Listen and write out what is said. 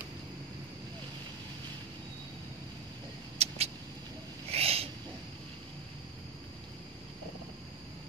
(no speech)